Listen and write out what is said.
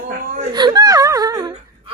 ย